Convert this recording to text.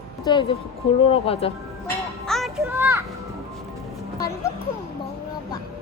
자, 이제 골로러 가자. 아, 좋아. 완두콩 먹어봐.